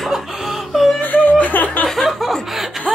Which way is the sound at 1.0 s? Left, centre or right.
Left.